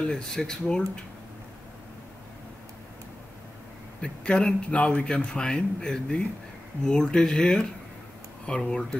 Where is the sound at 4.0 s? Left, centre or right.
Centre.